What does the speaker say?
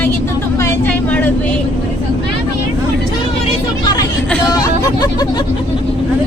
ಆಗಿತ್ತು, ತುಂಬಾ ಎಂಜಾಯ್ ಮಾಡಿದ್ವಿ. ಚುರುಮುರಿ ಸೂಪರ್ ಆಗಿತ್ತು.